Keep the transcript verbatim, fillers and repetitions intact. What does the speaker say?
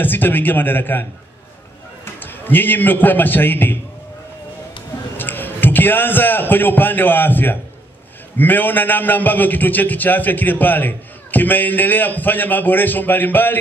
Sita imeingia madarakani. Nyinyi mmekuwa mashahidi. Tukianza kwenye upande wa afya, mmeona namna ambavyo kituo chetu cha afya kile pale kimeendelea kufanya maboresho mbalimbali.